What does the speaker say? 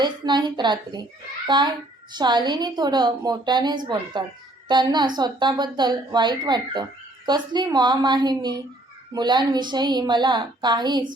नाहीत रात्री. काय? शालिनी थोडं मोठ्यानेच बोलतात. त्यांना स्वतःबद्दल वाईट वाटतं. कसली मॉम आहे मी? मुलांविषयी मला काहीच.